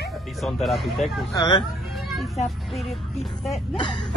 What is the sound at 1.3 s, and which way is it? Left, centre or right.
Speech, centre.